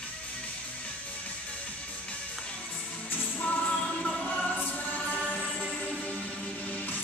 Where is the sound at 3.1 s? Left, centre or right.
Left.